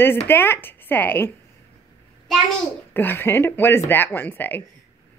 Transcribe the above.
Does that say? Dummy. Good. What does that one say?